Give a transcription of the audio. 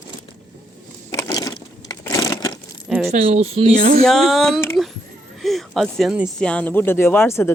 Evet. Lütfen olsun ya. İsyan. Asya'nın isyanı. Burada diyor varsa da.